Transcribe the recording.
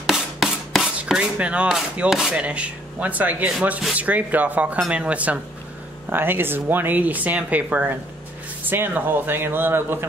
Scraping off the old finish. Once I get most of it scraped off, I'll come in with some, I think this is 180 sandpaper, and sand the whole thing, and it'll end up looking